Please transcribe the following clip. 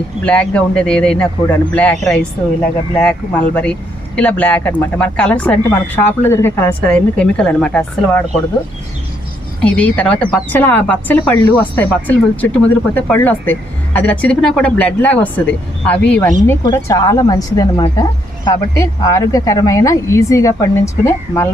బ్లాక్గా ఉండేది ఏదైనా కూడా బ్లాక్ రైస్, ఇలాగ బ్లాక్ మల్బరీ, ఇలా బ్లాక్ అనమాట. మన కలర్స్ అంటే మనకు షాపులో దొరికే కలర్స్ కదా, అన్ని కెమికల్ అనమాట, అస్సలు వాడకూడదు ఇది. తర్వాత బచ్చల పళ్ళు వస్తాయి, బచ్చల చుట్టు ముదిరిపోతే పళ్ళు వస్తాయి, అది ఇలా చిదిపినా కూడా బ్లడ్ లాగా వస్తుంది. అవి ఇవన్నీ కూడా చాలా మంచిది అనమాట. కాబట్టి ఆరోగ్యకరమైన ఈజీగా పండించుకునే.